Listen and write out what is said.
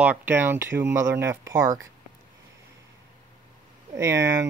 Walk down to Mother Neff Park, and